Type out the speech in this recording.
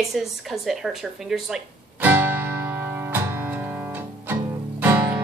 Because it hurts her fingers, like.